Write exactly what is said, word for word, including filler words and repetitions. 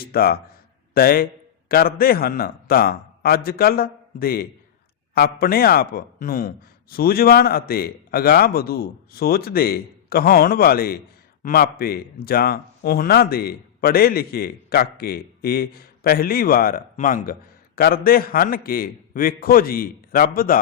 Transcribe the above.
ਰਿਸ਼ਤਾ ਤੈਅ ਕਰਦੇ ਹਨ ਤਾਂ ਅੱਜ ਕੱਲ੍ਹ ਦੇ ਆਪਣੇ ਆਪ ਨੂੰ ਸੂਝਵਾਨ ਅਤੇ ਅਗਾਂਹਵਧੂ ਸੋਚ ਦੇ ਕਹਾਉਣ ਵਾਲੇ ਮਾਪੇ ਜਾਂ ਉਹਨਾਂ ਦੇ ਪੜ੍ਹੇ ਲਿਖੇ ਕਾਕੇ ਇਹ ਪਹਿਲੀ ਵਾਰ ਮੰਗ ਕਰਦੇ ਹਨ ਕਿ ਵੇਖੋ ਜੀ, ਰੱਬ ਦਾ।